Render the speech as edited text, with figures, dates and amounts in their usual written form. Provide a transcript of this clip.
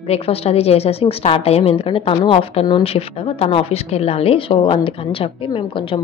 Breakfast అది చేసేసి ఇంక స్టార్ట్ అయ్యాం. ఎందుకంటే తను ఆఫ్టర్నూన్ షిఫ్ట్, తను ఆఫీస్కి వెళ్ళాలి. సో అందుకని చెప్పి మేము కొంచెం.